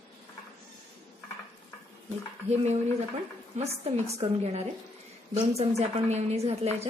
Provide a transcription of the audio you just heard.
हे mayonnaise आपण मस्त mix करून घेणार आहे. 2 चमचे आपण मेयोनीज घातला याच्यात.